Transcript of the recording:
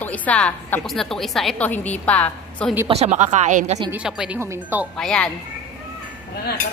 Itong isa, tapos na tong isa, ito hindi pa. So hindi pa siya makakain kasi hindi siya pwedeng huminto. Ayan.